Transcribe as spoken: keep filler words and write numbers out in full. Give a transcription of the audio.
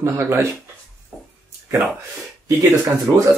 Nachher gleich. Genau. Wie geht das Ganze los? Als